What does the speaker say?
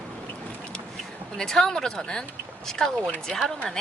오늘 처음으로 저는 시카고 온 지 하루 만에.